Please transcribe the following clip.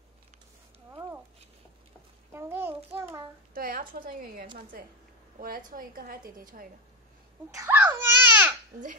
哦，两个眼镜吗？对，要搓成圆圆放这里。我来搓一个，还有弟弟搓一个。你痛啊！你这。